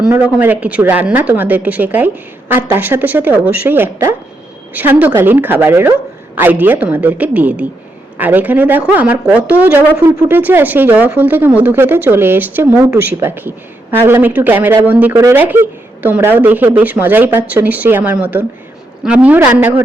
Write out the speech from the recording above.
অন্য রকমের এক কিছু রান্না তোমাদেরকে শেখাই, আর তার সাথে সাথে অবশ্যই একটা সান্ধ্যকালীন খাবারেরও আইডিয়া তোমাদেরকে দিয়ে দিই। আর এখানে দেখো আমার কত জবা ফুল ফুটেছে, আর সেই জবা ফুল থেকে মধু খেতে চলে এসছে মৌটুসি পাখি। ভাবলাম একটু ক্যামেরা বন্দি করে রাখি, তোমরাও দেখে বেশ মজাই পাচ্ছ নিশ্চয়ই আমার মতন। আমিও রান্নাঘর।